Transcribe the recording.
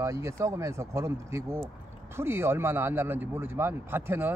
이게 썩으면서 거름도 되고 풀이 얼마나 안 날는지 모르지만 밭에는.